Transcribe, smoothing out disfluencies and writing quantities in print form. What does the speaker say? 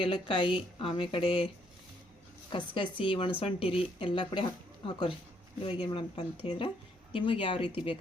ಏಲಕ್ಕಾಯಿ, ಆಮೇಲೆ ಕಡೆ ಕಸ್ಕಸಿ, ಒಣಸೊಂಟಿರಿ ಎಲ್ಲ ಕಡೆ ಹಾಕೋರಿ. ಇವಾಗ ಏನು ಮಾಡೋಣಪ್ಪ ಅಂತ ಹೇಳಿದ್ರೆ, ನಿಮಗೆ ಯಾವ ರೀತಿ ಬೇಕು.